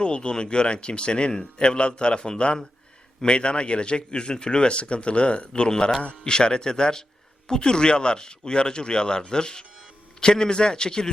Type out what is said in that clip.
Olduğunu gören kimsenin evladı tarafından meydana gelecek üzüntülü ve sıkıntılı durumlara işaret eder. Bu tür rüyalar uyarıcı rüyalardır. Kendimize çeki